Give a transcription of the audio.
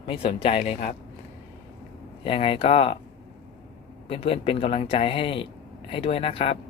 ไม่สนใจเลยครับ ยังไงก็ เพื่อนๆเป็นกำลังใจให้ด้วยนะครับ